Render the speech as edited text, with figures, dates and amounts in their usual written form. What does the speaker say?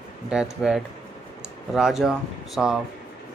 Deathbed, Raja Saab.